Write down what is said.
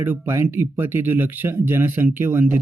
2.25 ಲಕ್ಷ ಜನಸಂಖ್ಯೆ ಹೊಂದಿದೆ.